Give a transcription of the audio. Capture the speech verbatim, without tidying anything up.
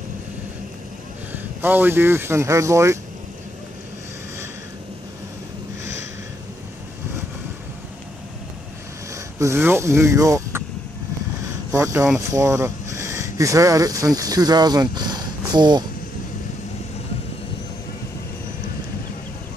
Harley Davidson headlight. It was built in New York, brought down to Florida. He's had it since two thousand four.